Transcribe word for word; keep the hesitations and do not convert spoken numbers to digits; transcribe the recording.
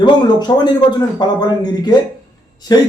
এবং লোকসভা নির্বাচনের ফলাফলের নিরিখে সেই।